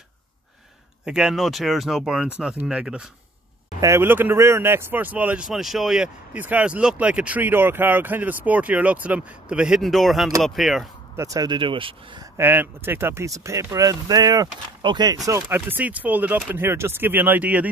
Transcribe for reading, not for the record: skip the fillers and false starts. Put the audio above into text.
Again, no tears, no burns, nothing negative. We look in the rear next. First of all, I just want to show you, these cars look like a three-door car, kind of a sportier look to them. They have a hidden door handle up here. That's how they do it. I'll take that piece of paper out of there. Okay, so I have the seats folded up in here just to give you an idea.